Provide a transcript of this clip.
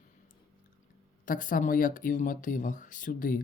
Так само, як і в мотивах, сюди.